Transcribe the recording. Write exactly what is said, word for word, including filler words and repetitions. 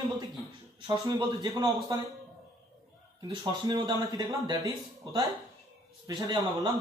বলতে কি? সসীমে বলতে যে কোনো অবস্থানে, কিন্তু সসীমের মধ্যে আমরা কি দেখলাম? That is কোথায় স্পেশালি আমরা বললাম।